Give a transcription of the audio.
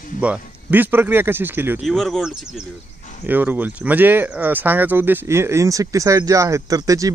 बर, बीज प्रक्रिया कशीच केली होती? इवर गोल्डची केली होती. एव्हरगोल्डची. म्हणजे सांगायचा उद्देश, इन्सेक्टिसाइड जे आहेत तर त्याची.